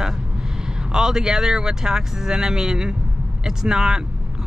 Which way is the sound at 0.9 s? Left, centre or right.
Centre.